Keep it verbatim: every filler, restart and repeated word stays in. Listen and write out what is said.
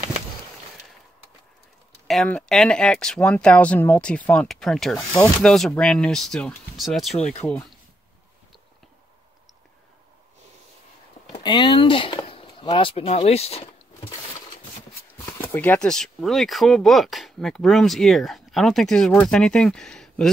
M N X one thousand multi-font printer. Both of those are brand new still, so that's really cool. And last but not least, we got this really cool book, McBroom's Ear. I don't think this is worth anything, but this